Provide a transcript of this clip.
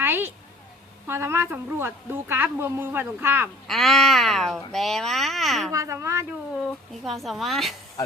ความสามารถสำรวจดูการ์ดมือฝ่ายตรงข้าม อ้าวแบมา มีความสามารถอยู่ มีความสามารถ